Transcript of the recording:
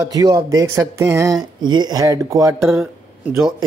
साथियों, आप देख सकते हैं ये हेडक्वार्टर जो।